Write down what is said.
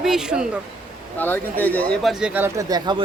খুবই সুন্দর। কালার কিন্তু এই যে এবার যে কালারটা দেখাবো।